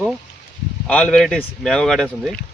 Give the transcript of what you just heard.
All varieties mango gardens ఉంది.